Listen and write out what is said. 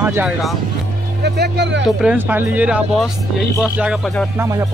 जाएगा। तो friends finally ये रहा बस, यही बस जाएगा पटना।